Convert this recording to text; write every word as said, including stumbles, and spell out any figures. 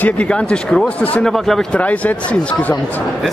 Hier gigantisch groß, das sind aber, glaube ich, drei Sets insgesamt.